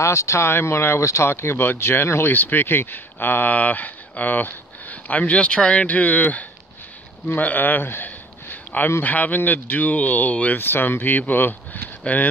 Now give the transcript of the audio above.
Last time when I was talking about generally speaking, I'm just trying to, I'm having a duel with some people, and